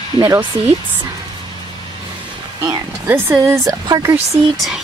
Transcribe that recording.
Middle seats. And this is Parker's seat.